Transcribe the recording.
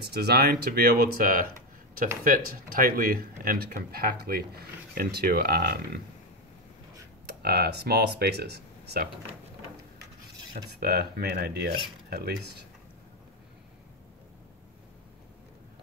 It's designed to be able to fit tightly and compactly into small spaces. So that's the main idea, at least.